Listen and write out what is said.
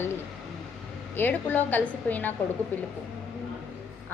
తల్లి. ఏడుపులో కలిసిపోయిన కొడుకు పిలుపు.